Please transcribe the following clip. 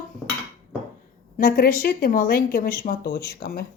Накришити маленькими шматочками.